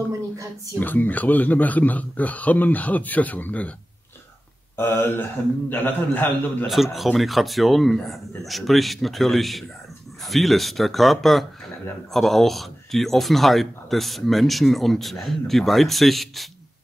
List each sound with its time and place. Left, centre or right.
0.7 s a man's voice: left
4.7 s a man's voice: left
6.7 s speech: centre